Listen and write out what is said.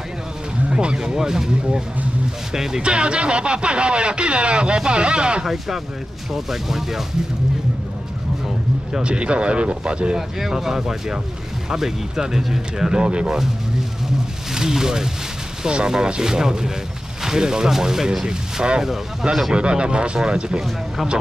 看到我的直播，订入。最后这500拜托的啦，紧来啦，500啦。开讲的所在关掉。哦，这伊讲来买500这个。叉叉关掉，啊，袂二赞的时阵是按呢？多少个？二落， 300 跳一个，彼个赞变成。好，咱就回到咱毛山来这边。